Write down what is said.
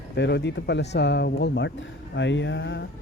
Pero dito pala sa Walmart ay